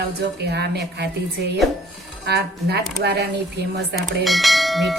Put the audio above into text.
આવજો કે હા, મેં ખાધી છે એમ. આ નાથદ્વારાની ફેમસ આપણે મીઠાઈ.